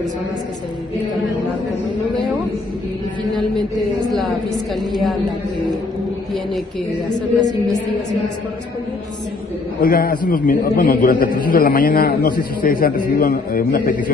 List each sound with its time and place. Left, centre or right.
7.1 s a man's voice: left
9.8 s a man's voice: left